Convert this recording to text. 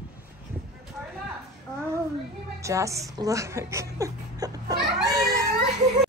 Oh. Just look.